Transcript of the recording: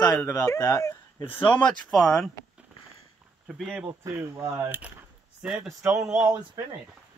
Excited about that. It's so much fun to be able to say the stone wall is finished.